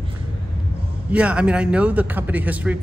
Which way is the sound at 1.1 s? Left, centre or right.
Centre.